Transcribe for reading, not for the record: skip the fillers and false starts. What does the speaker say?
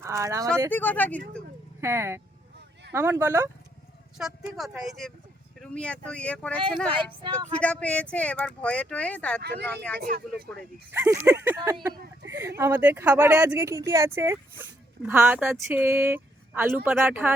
আর আমাদের সত্যি কথা কিন্তু। হ্যাঁ মামন বলো। সত্যি কথা, এই যে রুমি এত ইয়ে করেছে না, তো খিদা পেয়েছে, এবার ভয়ে টয়ে, তার জন্য আমি আগে এগুলো করে দিচ্ছি। আমাদের খাবারে আজকে কি কি আছে? ভাত আছে, আলু পরাঠা।